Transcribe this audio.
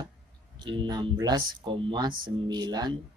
16,9.